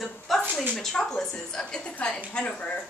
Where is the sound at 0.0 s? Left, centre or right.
Centre.